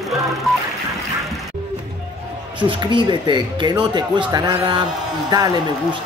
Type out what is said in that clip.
Suscríbete, que no te cuesta nada, y dale me gusta.